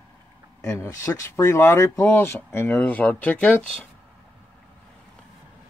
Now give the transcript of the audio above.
And the 6 free lottery pulls, and there's our tickets.